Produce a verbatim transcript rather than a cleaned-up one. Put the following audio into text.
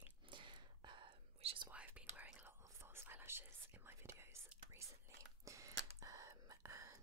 Um, which is why I've been wearing a lot of false eyelashes in my videos recently. Um, and.